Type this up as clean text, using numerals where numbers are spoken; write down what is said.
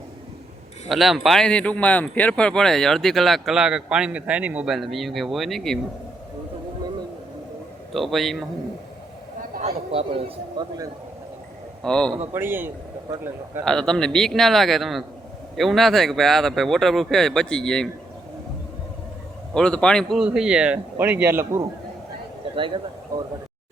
એટલે આમ પાણીથી ટૂંકમાં આમ ફેરફાર પડે છે, અડધી કલાક કલાક પાણી થાય નહીં મોબાઈલને, બીજું કંઈ હોય નહીં કે એમાં. તો પછી એમાં શું? હો. પડી જાય. આ તો તમને બીક ના લાગે, તમે એવું ના થાય કે ભાઈ આ તો ભાઈ વોટરપ્રૂફ છે, બચી ગયા એમ. ઓલું તો પાણી પૂરું થઈ જાય, પડી ગયા એટલે પૂરું. ટ્રાય કરતા કવર.